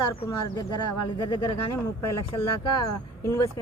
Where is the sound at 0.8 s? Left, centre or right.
Left.